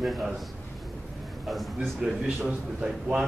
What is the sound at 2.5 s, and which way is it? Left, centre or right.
Speech, centre.